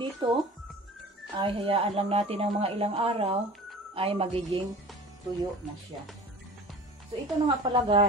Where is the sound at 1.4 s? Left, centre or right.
Centre.